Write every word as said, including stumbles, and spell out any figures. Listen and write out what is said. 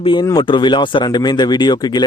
எண் மற்றும் விலாசம் ரெண்டுமே இந்த வீடியோக்கு கீழே.